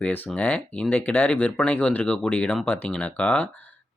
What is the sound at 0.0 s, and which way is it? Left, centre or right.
Speech, left.